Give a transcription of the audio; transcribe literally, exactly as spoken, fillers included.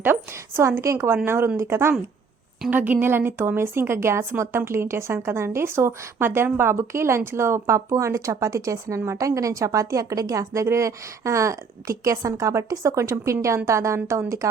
So అందుకే ఇంకా one hour ఉంది కదా, ఇంకా గిన్నెలన్నీ తోమేసి ఇంకా గ్యాస్ మొత్తం క్లీన్ చేశాను కదండి. సో మధ్యాహ్నం బాబుకి లంచ్లో పప్పు అండ్ చపాతీ చేశాను అనమాట. ఇంకా నేను చపాతీ అక్కడే గ్యాస్ దగ్గరే తిక్కేసాను కాబట్టి సో కొంచెం పిండి అంతా అదంతా ఉంది.